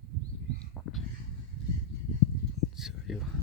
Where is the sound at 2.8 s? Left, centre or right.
Centre.